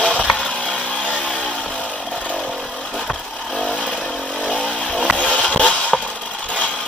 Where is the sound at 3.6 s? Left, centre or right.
Left.